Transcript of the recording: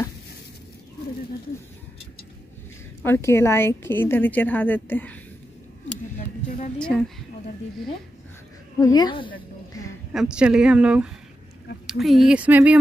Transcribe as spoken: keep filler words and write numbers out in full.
और केला एक इधर ही चढ़ा देते हैं। उधर लड्डू चढ़ा दिया, अच्छा उधर दीदी ने केला हो गया। और लड्डू। हाँ। अब चलिए हम लोग इसमें भी।